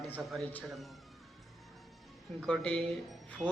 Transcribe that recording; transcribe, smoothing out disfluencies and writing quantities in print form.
సఫరించడము. ఇంకోటి.